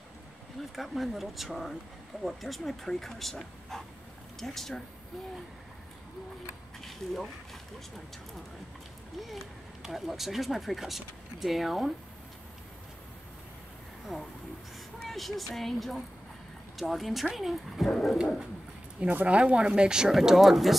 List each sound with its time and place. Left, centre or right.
0.6 s speech: centre
6.8 s speech: centre
9.8 s speech: centre
14.1 s speech: centre
19.2 s speech: right; by 20.7 s centre